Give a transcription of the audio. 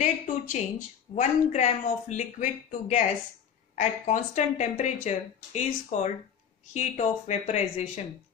To change 1 gram of liquid to gas at constant temperature is called heat of vaporization.